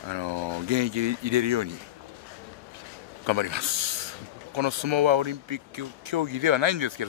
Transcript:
現役で入れるように頑張ります。この相撲はオリンピック競技ではないんですけれ